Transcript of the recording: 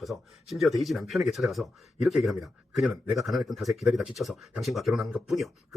심지어 데이지 남편에게 찾아가서 이렇게 얘기를 합니다. 그녀는 내가 가난했던 탓에 기다리다 지쳐서 당신과 결혼한 것뿐이요.